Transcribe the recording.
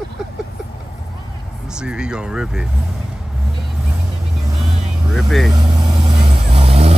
Let's see if he gonna rip it. Rip it.